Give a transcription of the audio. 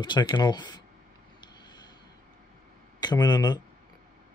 I've taken off, coming in at